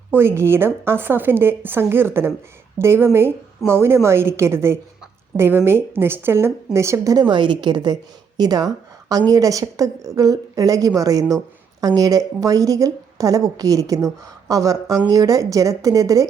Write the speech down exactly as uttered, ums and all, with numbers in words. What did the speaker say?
ഒരു ഗീതം, ആസാഫിന്റെ സങ്കീർത്തനം. ദൈവമേ, മൗനമായിരിക്കരുതേ. ദൈവമേ, നിശ്ചലനും നിശബ്ദനുമായിരിക്കരുതേ. ഇതാ, അങ്ങയുടെ അശക്തകൾ ഇളകിമറിയുന്നു. അങ്ങയുടെ വൈരികൾ തലപൊക്കിയിരിക്കുന്നു. അവർ അങ്ങയുടെ ജനത്തിനെതിരെ.